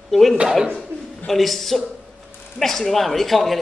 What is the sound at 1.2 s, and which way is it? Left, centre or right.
A man's voice, centre.